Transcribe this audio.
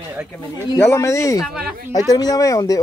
Hay que medir. Ya lo medí. Ahí termina, ve, donde.